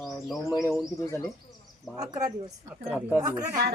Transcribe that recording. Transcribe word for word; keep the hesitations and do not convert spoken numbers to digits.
नऊ महिने होऊन किती दिवस झाले? बारा- अकरा दिवस. अकरा दिवस.